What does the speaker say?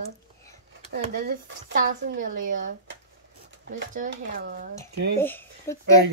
Does it sound familiar? Mr. Hammer. Okay.